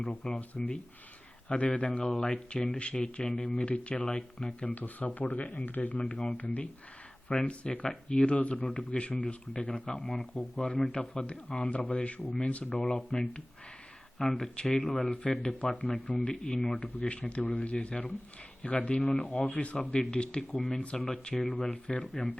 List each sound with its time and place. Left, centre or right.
0.3 s speech: left
4.6 s speech: left
6.0 s speech: left
6.3 s speech: left
7.3 s speech: left
8.6 s speech: left; by 10.7 s centre
10.8 s speech: centre; by 12.8 s left
13.1 s speech: left
14.2 s speech: centre
17.1 s speech: left
19.7 s speech: left
20.6 s speech: centre
21.7 s speech: left
22.0 s speech: centre